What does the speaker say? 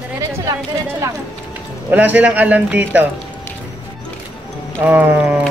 Diretso lang, diretso lang. Wala silang alam dito. Oh.